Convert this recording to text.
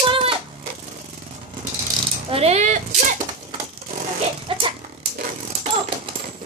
Let it whip. Let it rip. Okay, attack. Oh.